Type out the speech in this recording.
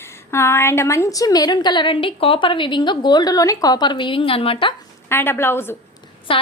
And మంచి maroon colour అండి, copper weaving, గోల్డ్లోనే copper weaving అనమాట. And blouse.